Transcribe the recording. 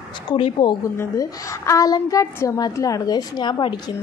സ്കൂളിൽ പോകുന്നത്. ആലങ്കാട് ജമാഅത്തിലാണ് ഗൈസ് ഞാൻ പഠിക്കുന്നത്.